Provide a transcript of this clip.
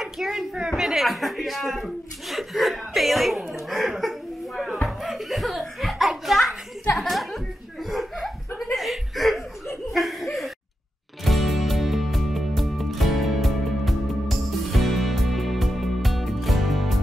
Karen for a minute. Yeah. Bailey. Wow. I got some.